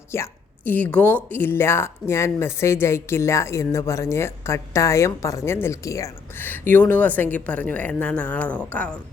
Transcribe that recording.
വയ്യ, ഈഗോ ഇല്ല, ഞാൻ മെസ്സേജ് അയക്കില്ല എന്ന് പറഞ്ഞ് കട്ടായം പറഞ്ഞ് നിൽക്കുകയാണ്. യൂണിവേഴ്സ് എങ്കിൽ പറഞ്ഞു, എന്നാൽ നാളെ നോക്കാമെന്ന്.